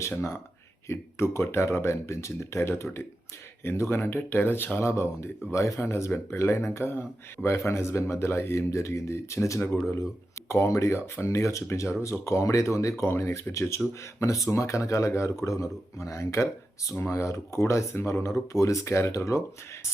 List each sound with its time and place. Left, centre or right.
0.9 s speech: left
5.8 s speech: left